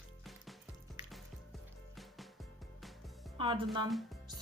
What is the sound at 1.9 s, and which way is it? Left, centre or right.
Music, centre.